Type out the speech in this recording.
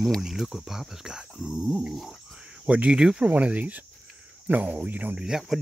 Morning, look what Papa's got. Ooh. What do you do for one of these? No, you don't do that. What